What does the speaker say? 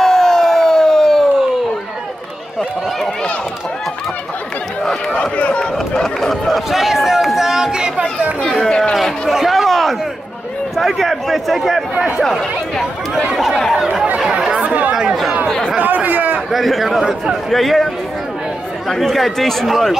Shut yourself down, get back down there. Yeah. Come on! Don't get bitter, get better. Danger. Over here. Yeah, yeah. He's got a decent rope.